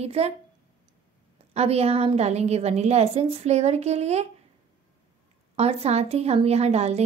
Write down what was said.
अब यहाँ हम डालेंगे vanilla essence flavour के लिए और साथ ही हम यहाँ डाल देंगे।